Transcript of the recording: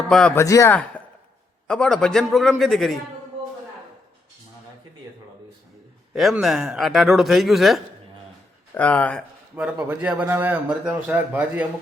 પપ્પા ભજીયા. આપણે ભજીયાનો પ્રોગ્રામ કેદી કરી? રાખી દઈએ થોડા દિવસ. એમ ને, આ ટાઢોળું થઈ ગયું છે. હા, મારા પપ્પા ભજીયા બનાવે, મરચાનું શાક, ભાજી અમુક.